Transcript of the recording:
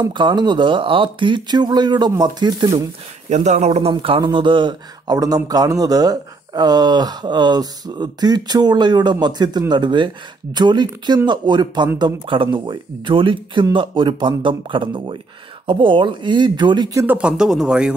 കാണുന്നത് ആ തീച്ചൂളയുടെ മധ്യത്തിലും എന്താണ് അവിടെ നാം കാണുന്നത്? അവിടെ നാം കാണുന്നത് തീച്ചൂളയുടെ മധ്യത്തിൽ നടുവേ ജ്വലിക്കുന്ന ഒരു പന്തം കടന്നുപോയി. ജ്വലിക്കുന്ന ഒരു പന്തം കടന്നുപോയി. അപ്പോൾ ഈ ജ്വലിക്കുന്ന പന്തം എന്ന് പറയുന്നത്